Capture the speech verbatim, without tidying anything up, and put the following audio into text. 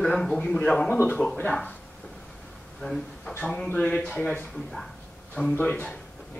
그럼 무기물이라고 하는 건 어떻게 볼 거냐? 그런 정도의 차이가 있을 뿐이다. 정도의 차이.